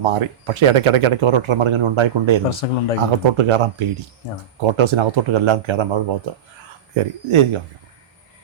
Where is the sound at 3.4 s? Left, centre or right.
Right.